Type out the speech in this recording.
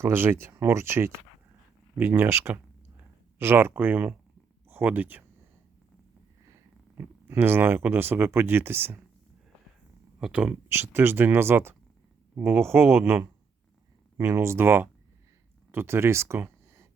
Лежить, мурчить, бідняжка. Жарко йому, ходить. Не знаю, куди себе подітися. А то ще тиждень назад було холодно, -2. Тут різко.